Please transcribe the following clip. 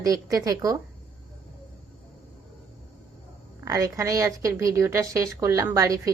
দেখতে থেকো। আর এখানেই আজকের ভিডিওটা শেষ করলাম। বাড়ি ফিরে।